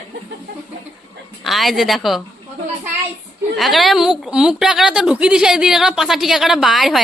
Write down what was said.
আয় যে দেখো, একেবারে মুখটা একেবারে তো ঢুকি দিছে এদিকে, একেবারে পাছা ঠিক একেবারে বাইর হয়।